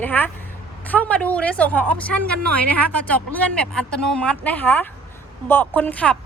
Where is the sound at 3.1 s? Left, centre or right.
Centre.